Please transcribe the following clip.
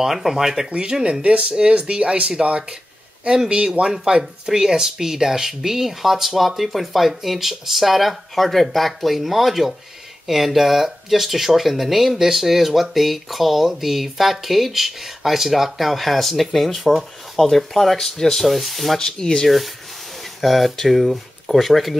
Ron from High Tech Legion, and this is the IcyDock MB153SP-B Hot Swap 3.5-inch SATA hard drive backplane module. And just to shorten the name, this is what they call the Fat Cage. IcyDock now has nicknames for all their products, just so it's much easier to, of course, recognize.